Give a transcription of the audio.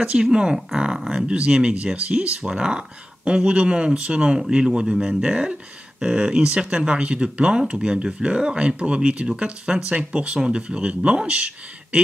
Relativement à un deuxième exercice, voilà, on vous demande, selon les lois de Mendel, une certaine variété de plantes ou bien de fleurs a une probabilité de 25% de fleurir blanche et